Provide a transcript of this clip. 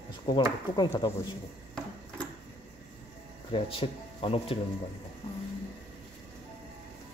다시 꼽아놓고 뚜껑 닫아버리시고. 그래야 안 엎드리는 이거. 아.